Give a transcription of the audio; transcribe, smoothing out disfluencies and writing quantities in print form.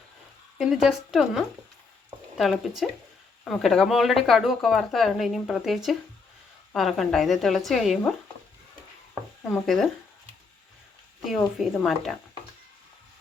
ഇത് ജസ്റ്റ് ഒന്ന് തിളപ്പിച്ച് നമുക്കെടുക്കാം. നമ്മൾ ഓൾറെഡി കടുവൊക്കെ വറുത്തതായതുകൊണ്ട് ഇനിയും പ്രത്യേകിച്ച് വറക്കണ്ട. ഇത് തിളച്ച് കഴിയുമ്പോൾ നമുക്കിത് തീ ഓഫ് ചെയ്ത് മാറ്റാം.